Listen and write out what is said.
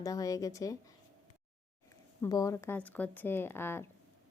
হয়ে গেছে। বর কাজ করছে আর।